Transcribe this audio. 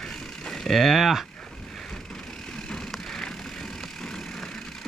Yeah.